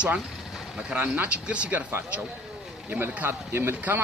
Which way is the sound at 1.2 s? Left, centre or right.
Centre.